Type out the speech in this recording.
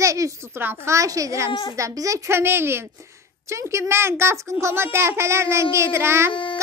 Sizə üz tuturam, xahiş edirəm sizdən, bizə kömək eləyin. Çünki mən Qaçqınkoma dəfələrlə gedirəm.